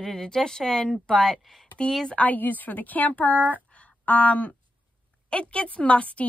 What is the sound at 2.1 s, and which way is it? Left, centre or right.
A woman's voice, left.